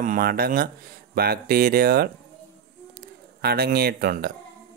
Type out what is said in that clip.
മടങ്ങ് ബാക്ടീരിയകൾ അടങ്ങിയിട്ടുണ്ട്.